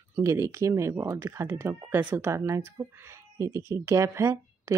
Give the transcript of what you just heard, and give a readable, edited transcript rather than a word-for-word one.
ये देखिए मैं एक बार और दिखा देती हूँ आपको कैसे उतारना है इसको। ये देखिए गैप है तो।